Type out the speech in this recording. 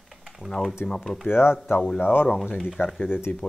Una última propiedad, tabulador, vamos a indicar que es de tipo